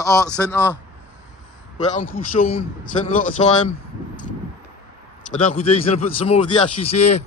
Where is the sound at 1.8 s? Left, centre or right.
Left.